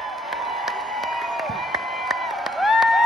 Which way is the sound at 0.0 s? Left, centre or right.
Centre.